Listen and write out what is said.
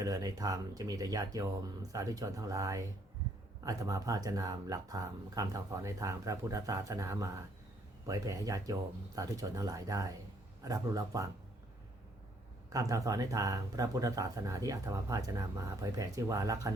ริญในธรรมจะมีแต่ญาติโยมสาธุชนทั้งหลาย อาตมาภาพจะนำหลักธรรมคำสั่งสอนในทางพระพุทธศาสนามาเผยแผ่ให้ญาติโยมสาธุชนทั้งหลายได้รับรู้รับฟัง คำสั่งสอนในทางพระพุทธศาสนาที่อาตมาภาพจะนำมาเผยแผ่ชื่อว่าลักข